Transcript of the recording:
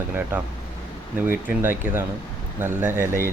കേട്ടോ. ഇന്ന് വീട്ടിലുണ്ടാക്കിയതാണ്. നല്ല ഇലയിൽ.